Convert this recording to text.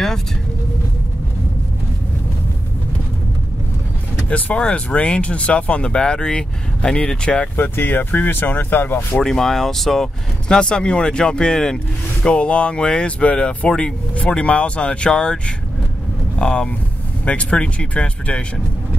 As far as range and stuff on the battery, I need to check, but the previous owner thought about 40 miles, so it's not something you want to jump in and go a long ways, but 40 miles on a charge makes pretty cheap transportation.